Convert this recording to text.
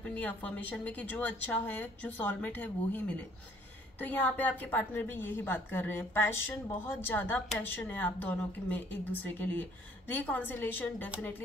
अपनी अफर्मेशन में कि जो अच्छा है, जो सोलमेट है वो ही मिले। तो यहाँ पे आपके पार्टनर भी यही बात कर रहे हैं। पैशन, बहुत ज़्यादा पैशन है आप दोनों के में एक दूसरे के लिए। Reconciliation definitely.